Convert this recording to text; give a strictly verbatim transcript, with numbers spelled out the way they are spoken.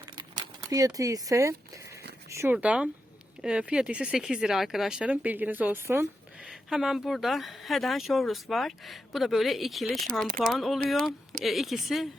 Fiyatı ise şurada. E, fiyatı ise sekiz lira arkadaşlarım. Bilginiz olsun. Hemen burada Head and Shoulders var. Bu da böyle ikili şampuan oluyor. E, ikisi.